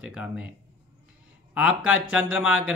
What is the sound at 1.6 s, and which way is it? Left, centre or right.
Speech, left.